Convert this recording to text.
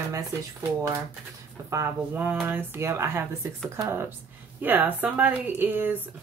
A message for the Five of Wands. Yep, I have the Six of Cups. Yeah, somebody is.